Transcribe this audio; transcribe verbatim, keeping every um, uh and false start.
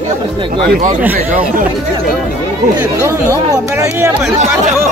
Marivaldo Negão. Negão não, pô, peraí, rapaz.